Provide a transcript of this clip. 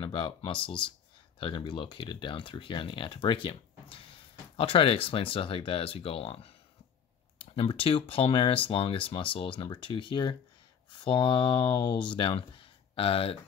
About muscles that are going to be located down through here in the antebrachium. I'll try to explain stuff like that as we go along. Number two, palmaris longus muscles. Number two here falls down.